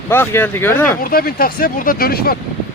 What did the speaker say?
Bak geldi, gördün mü? Burada bin taksiye, burada dönüş var.